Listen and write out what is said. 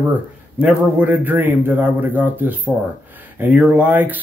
Never would have dreamed that I would have got this far. And your likes.